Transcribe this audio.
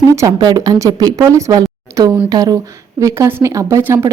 చంపాడు అని చెప్పి పోలీస్ వాళ్ళు చెప్తూ ఉంటారు. వికాస్ని అబ్బాయి చంపడం.